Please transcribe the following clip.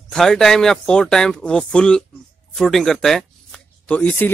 Third time या fourth time वो full fruiting करता है। तो इसीलिए।